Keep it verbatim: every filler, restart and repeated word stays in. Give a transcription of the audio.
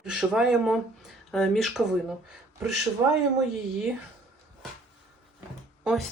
Пришиваємо мішковину. Пришиваємо її ось.